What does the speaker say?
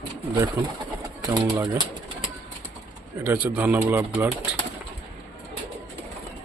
দেখুন কেমন লাগে। এটা হচ্ছে ধান্নাবোলা ব্লাড।